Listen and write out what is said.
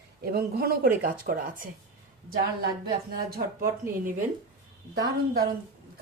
এবং ঘন করে কাজ করা আছে। যার লাগবে আপনারা ঝটপট নিয়ে নেবেন। দারুণ দারুণ।